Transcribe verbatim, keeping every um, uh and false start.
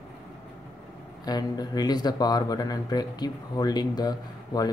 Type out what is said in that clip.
and release the power button and keep holding the volume.